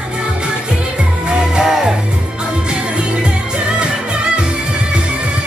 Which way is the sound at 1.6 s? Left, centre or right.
Centre.